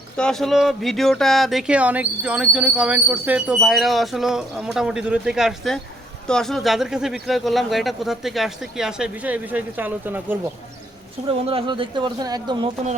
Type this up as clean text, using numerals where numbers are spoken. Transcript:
তো আসলে ভিডিওটা দেখে অনেকজনই কমেন্ট করছে, তো ভাইরাও আসলে মোটামুটি দূরের থেকে আসছে। তো আসলে যাদের কাছে বিক্রয় করলাম গাড়িটা কোথা থেকে আসছে, কি আসে বিষয়, এই বিষয়ে কিছু আলোচনা করব। সুপ্রিয় বন্ধুরা, আসলে দেখতে পাচ্ছেন একদম নতুনের।